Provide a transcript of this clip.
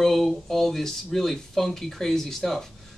All this really funky, crazy stuff.